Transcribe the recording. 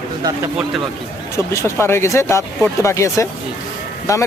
দাঁতটা পড়তে বাকি। 24 মাস পার হয়ে গেছে, দাঁত পড়তে বাকি আছে। জি। দামের।